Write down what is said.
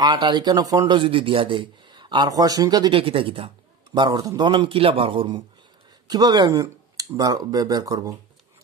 8 আর এখানে 15 যদি দিয়া দেয় আর কয় সংখ্যা দুইটা কিতা কিতা বার করতাম, তখন আমি কিলা বার করবো, কিভাবে আমি বের করব?